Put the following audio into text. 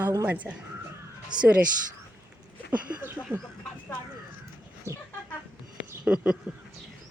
भाऊ माझा सुरेश.